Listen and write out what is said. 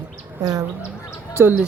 40।